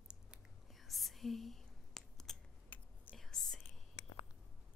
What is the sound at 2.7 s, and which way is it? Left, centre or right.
Whispering, left.